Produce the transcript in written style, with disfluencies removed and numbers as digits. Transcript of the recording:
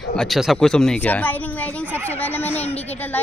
अच्छा, सब कुछ तुमने किया है। वायरिंग सबसे पहले मैंने इंडिकेटर।